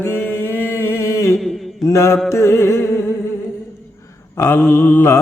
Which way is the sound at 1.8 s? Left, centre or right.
Left.